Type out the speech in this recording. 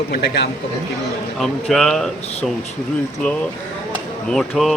म्हणटा की आमकां बुकींग. आमच्या संस्कृतींतलो मोठो.